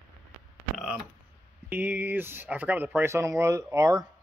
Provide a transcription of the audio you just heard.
These, I forgot what the price on them are.